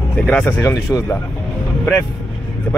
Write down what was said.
C'est grâce à ce genre de choses-là. Bref, c'est pas.